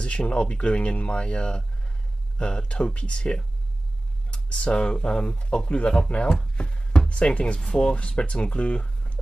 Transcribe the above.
Position, I'll be gluing in my toe piece here. So I'll glue that up now. Same thing as before, spread some glue.